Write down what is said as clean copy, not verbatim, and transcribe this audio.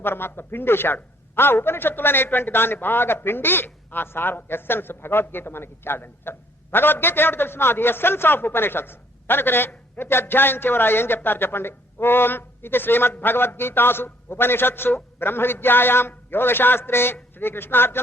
పరమాత్మ పిండేశాడు. ఆ ఉపనిషత్తులు అనేటువంటి దాన్ని బాగా పిండి ఆ సారం, ఎస్సెన్స్ భగవద్గీత మనకి ఇచ్చాడండి. భగవద్గీత ఏమిటి తెలిసిన? అది ఎస్సెన్స్ ఆఫ్ ఉపనిషత్స్. కనుకనే ప్రతి అధ్యాయం చివర ఏం చెప్తారు చెప్పండి? ఓం ఇది శ్రీమద్ భగవద్గీతాసు ఉపనిషత్సు బ్రహ్మ విద్యాయాం యోగశాస్త్రే శ్రీకృష్ణార్జున.